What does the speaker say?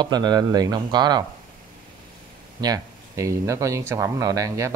Up lên là lên liền, nó không có đâu nha. Thì nó có những sản phẩm nào đang giá.